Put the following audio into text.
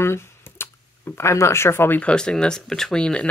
I'm not sure if I'll be posting this between